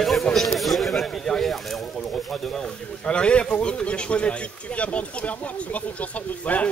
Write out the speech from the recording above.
Derrière, mais on le refera demain au niveau du. À l'arrière, il n'y a pas il y a Chouanette. Tu viens pas trop vers moi, parce que moi, faut que j'en sorte de Voilà.